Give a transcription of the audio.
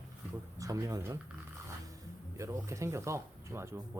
그리고 전면은 이렇게 생겨서 좀 아주.